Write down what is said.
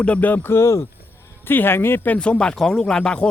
เดิมๆคือ ที่แห่งนี้เป็นสมบัติของลูกหลานบาโค